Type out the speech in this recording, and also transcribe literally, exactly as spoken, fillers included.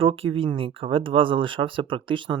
Років війни К В два залишався практично.